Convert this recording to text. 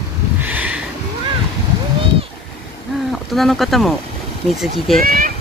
大人の方も水着で。